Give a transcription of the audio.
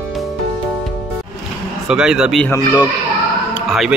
So guys अभी हम लोग हाईवे।